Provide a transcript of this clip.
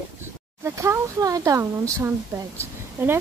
The cows lie down on sandbeds and.